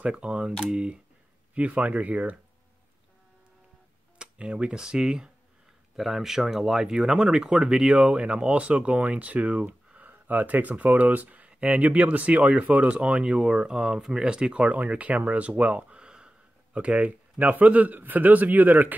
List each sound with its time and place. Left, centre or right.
0.0 s speech: centre
4.2 s speech: right
5.9 s speech: centre; by 18.9 s right